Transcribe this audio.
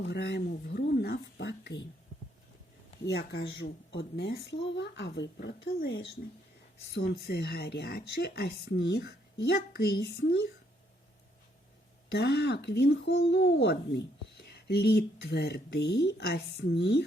Граємо в гру навпаки. Я кажу одне слово, а ви протилежне. Сонце гаряче, а сніг який сніг? Так, він холодний. Лід твердий, а сніг.